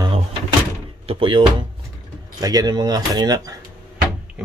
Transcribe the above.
Ito po yung lagyan ng mga sanina.